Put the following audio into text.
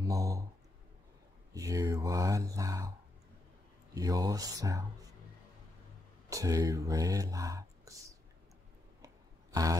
More you allow yourself to relax.